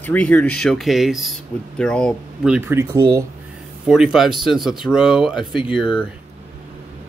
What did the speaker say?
Three here to showcase. They're all really pretty cool. 45 cents a throw. I figure.